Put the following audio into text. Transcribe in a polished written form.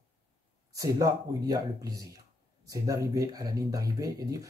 C'est là où il y a le plaisir. C'est d'arriver à la ligne d'arrivée et dire.